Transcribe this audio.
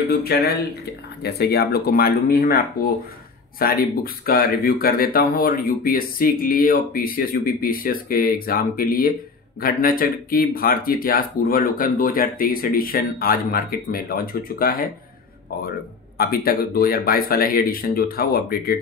YouTube channel. जैसे कि आप लोग को मालूम ही है, मैं आपको सारी बुक्स का रिव्यू कर देता हूं और यूपीएससी के लिए और पीसीएस यूपीपीसीएस के एग्जाम के लिए घटना चक्र की भारतीय इतिहास पूर्वावलोकन 2023 एडिशन आज मार्केट में लॉन्च हो चुका है और अभी तक 2022 वाला ही एडिशन जो था वो अपडेटेड।